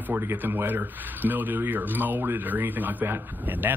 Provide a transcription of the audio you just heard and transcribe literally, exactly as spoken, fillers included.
Afford to get them wet or mildewy or molded or anything like that. And that's